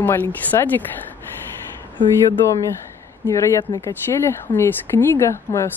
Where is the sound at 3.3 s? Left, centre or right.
Left.